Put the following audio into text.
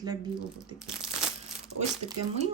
Для білого таке. Ось таке мило.